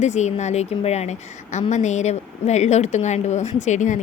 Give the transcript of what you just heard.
ചെയ്യുമെന്ന് ആലോചിക്കുമ്പോഴാണ് അമ്മ നേരെ വെള്ളം എടുത്തും കണ്ട് ചെടി.